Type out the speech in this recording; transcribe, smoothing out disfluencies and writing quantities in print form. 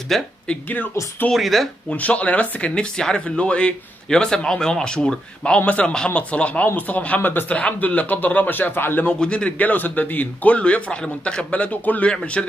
ده، الجيل الأسطوري ده. وان شاء الله أنا بس كان نفسي عارف اللي هو إيه، يبقى مثلا معاهم امام عاشور، معاهم مثلا محمد صلاح، معاهم مصطفى محمد، بس الحمد لله قدر الله ما شاء فعل، اللي موجودين رجاله وسدادين، كله يفرح لمنتخب بلده، كله يعمل share.